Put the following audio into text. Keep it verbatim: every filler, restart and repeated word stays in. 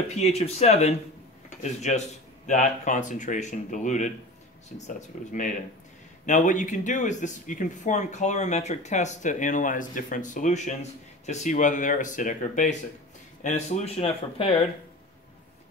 A pH of seven is just that concentration diluted, since that's what it was made in. Now what you can do is this: you can perform colorimetric tests to analyze different solutions to see whether they're acidic or basic. And a solution I've prepared